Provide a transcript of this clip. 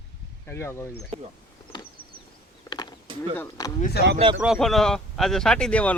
Hello Govindbhai. આપણે પ્રોફોનો આજે સાટી દેવાનો.